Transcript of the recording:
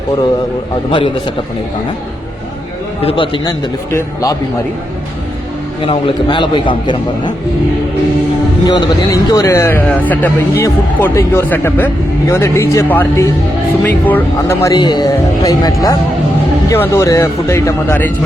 ஒரு அது மாதிரி வந்து செட்டப் பண்ணியிருக்காங்க. இது பார்த்தீங்கன்னா இந்த லிஃப்ட்டு லாபி மாதிரி. இங்கே நான் உங்களுக்கு மேலே போய் காமிக்கிறேன் பாருங்கள். இங்கே வந்து பார்த்தீங்கன்னா இங்கே ஒரு செட்டப், இங்கேயும் ஃபுட் கோர்ட்டு, இங்கே ஒரு செட்டப்பு. இங்கே வந்து DJ party, swimming pool அந்த மாதிரி கிளைமேட்டில் இங்கே வந்து ஒரு ஃபுட் ஐட்டம் வந்து அரேஞ்ச்.